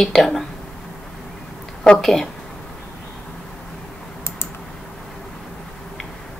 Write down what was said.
ആണ്. ഓക്കെ.